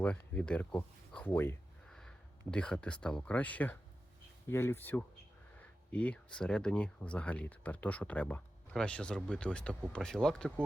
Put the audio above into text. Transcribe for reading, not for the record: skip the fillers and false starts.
Відерко хвої. Дихати стало краще ялівцю. І всередині взагалі тепер то, що треба. Краще зробити ось таку профілактику.